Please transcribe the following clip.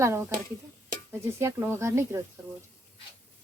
વઘાર કીધો, હજી શાકનો વઘાર નીકળ્યો જ કરવો છે.